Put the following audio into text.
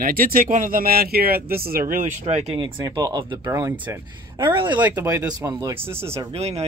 I did take one of them out here. This is a really striking example of the Burlington. I really like the way this one looks. This is a really nice